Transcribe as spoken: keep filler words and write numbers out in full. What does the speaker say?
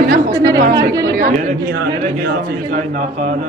Երեկ երեկ էկոնոմիկայի նախարարը։